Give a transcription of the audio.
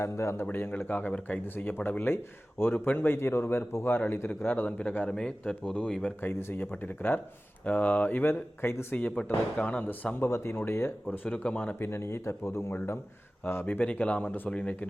அந்த விடயங்களுக்காக அவர் கைது செய்யப்படவில்லை. ஒரு பெண் வைத்தியர் ஒருவர் புகார் அளித்திருக்கிறார். அதன் பிரகாரமே தற்போது இவர் கைது செய்யப்பட்டிருக்கிறார். இவர் கைது செய்யப்பட்டதற்கான அந்த சம்பவத்தினுடைய ஒரு சுருக்கமான பின்னணியை தற்போது உங்களிடம் விவரிக்கலாம் என்று சொல்லி நினைக்கின்றேன்.